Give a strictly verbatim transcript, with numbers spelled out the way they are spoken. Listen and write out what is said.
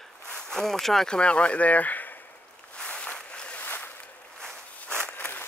I'm gonna try and come out right there.